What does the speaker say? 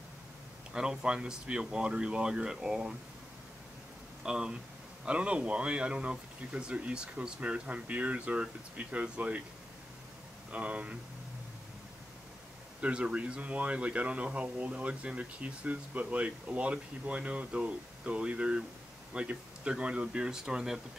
I don't find this to be a watery lager at all. I don't know why. I don't know if it's because they're East Coast Maritime beers or if it's because, like, there's a reason why. Like, I don't know how old Alexander Keith's is, but, like, a lot of people I know, they'll either, like, if they're going to the beer store and they have to